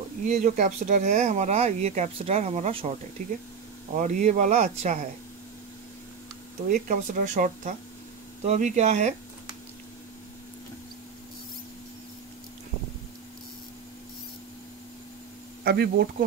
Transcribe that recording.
ये जो कैपेसिटर है हमारा, ये कैपेसिटर हमारा शॉर्ट है, ठीक है, और ये वाला अच्छा है। तो एक कैपेसिटर शॉर्ट था। तो अभी क्या है, अभी बोर्ड को।